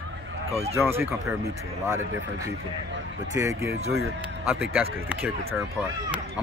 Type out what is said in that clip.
Coach Jones, he compared me to a lot of different people. But Ted Ginn Jr., I think that's because the kick return part.